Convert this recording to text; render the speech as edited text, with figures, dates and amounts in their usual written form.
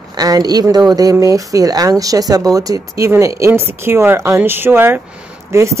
And even though they may feel anxious about it, even insecure, unsure, they still